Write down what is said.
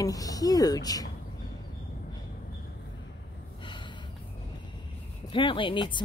Huge. Apparently it needs some